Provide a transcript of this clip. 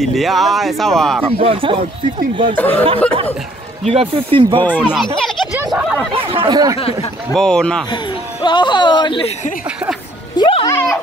Ya, sawara. $15, dog. $15. You got $15. Bona. Bona. Oh.